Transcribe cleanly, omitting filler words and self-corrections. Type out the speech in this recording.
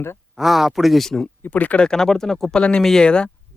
అప్పుడే చేసినాం. ఇప్పుడు ఇక్కడ కనబడుతున్న కుప్పలన్నీ మీయే కదా?